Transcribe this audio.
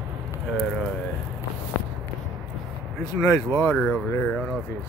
But there's some nice water over there. I don't know if you can